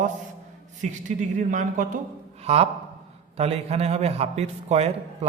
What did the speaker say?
60 ডিগ্রির মান কত? হাফ। তাহলে এখানে হবে হাফের স্কোয়ার।